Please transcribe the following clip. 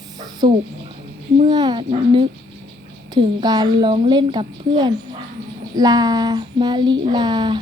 สุขเมื่อนึกถึงการร้องเล่นกับเพื่อน ลามะลิลา